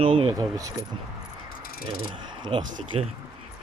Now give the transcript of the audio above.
Olmuyor tabii bisikletin. Lastikli.